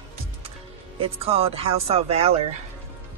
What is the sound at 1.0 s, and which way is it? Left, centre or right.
Speech, centre.